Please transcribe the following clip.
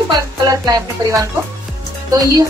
Colour खिलाएं अपने परिवार को। तो ये।